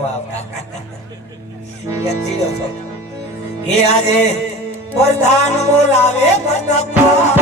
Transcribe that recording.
આવતા. એ આજે પ્રધાન બોલાવે.